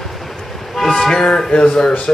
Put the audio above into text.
This here is our